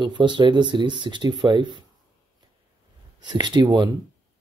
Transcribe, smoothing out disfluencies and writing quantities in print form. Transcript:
So first write the series 65, 61,